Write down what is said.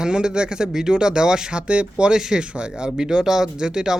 ধানমন্ডিতে দেখা যাচ্ছে ভিডিওটা দেওয়ার সাথে পরে শেষ হয়, আর ভিডিওটা যেহেতু এটা।